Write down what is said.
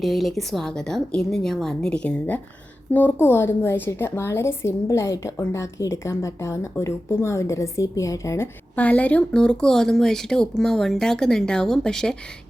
വീഡിയോയിലേക്ക് സ്വാഗതം. ഇന്ന് ഞാൻ വന്നിരിക്കുന്നത് നുറുക്ക് ഗോതമ്പ് വെച്ചിട്ട് വളരെ സിമ്പിളായിട്ട് ഉണ്ടാക്കിയെടുക്കാൻ പറ്റാവുന്ന ഒരു ഉപ്പുമാവിന്റെ റെസിപ്പി ആയിട്ടാണ്. പലരും നുറുക്ക് ഗോതമ്പ് വെച്ചിട്ട് ഉപ്പുമാവ് ഉണ്ടാക്കുന്നുണ്ടാവും, പക്ഷേ